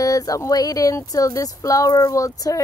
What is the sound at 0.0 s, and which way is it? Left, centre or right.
Speech, left.